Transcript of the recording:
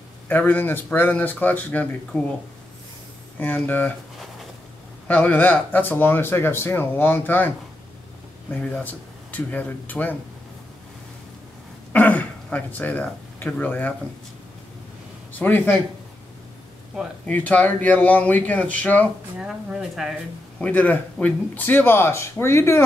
Everything that's bred in this clutch is going to be cool. And wow, look at that. That's the longest egg I've seen in a long time. Maybe that's a two-headed twin. I could say that. Could really happen. So what do you think? What? Are you tired? You had a long weekend at the show? Yeah, I'm really tired. We did a... Siavash, what are you doing?